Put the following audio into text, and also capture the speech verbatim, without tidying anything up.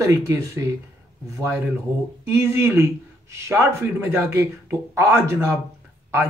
तरीके से वायरल हो easily short feed में जाके। तो आज जनाब।